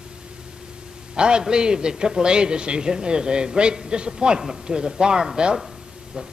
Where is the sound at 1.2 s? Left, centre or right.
Right.